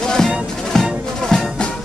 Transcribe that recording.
(no speech)